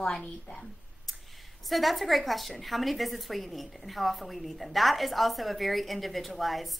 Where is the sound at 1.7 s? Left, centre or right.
Centre.